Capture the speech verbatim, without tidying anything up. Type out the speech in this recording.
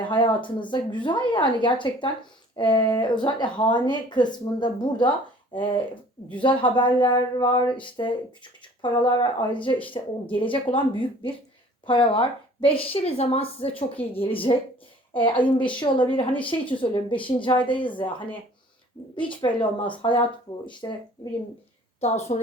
Hayatınızda. Güzel yani gerçekten, e, özellikle hane kısmında burada e, güzel haberler var. İşte küçük küçük paralar var. Ayrıca işte o gelecek olan büyük bir para var. Beşli bir zaman size çok iyi gelecek. E, ayın beşi olabilir. Hani şey için söylüyorum. Beşinci aydayız ya. Hani hiç belli olmaz. Hayat bu. İşte ne bileyim daha sonra.